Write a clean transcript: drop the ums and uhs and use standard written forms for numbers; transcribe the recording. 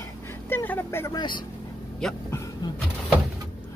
Then I had a bag of rice. Yep.